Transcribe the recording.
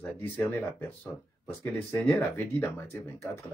À discerner la personne. Parce que le Seigneur avait dit dans Matthieu 24,